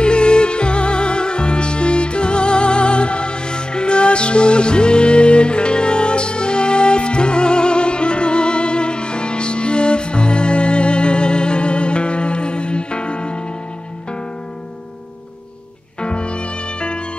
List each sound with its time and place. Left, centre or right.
0.0 s music: left
16.0 s music: left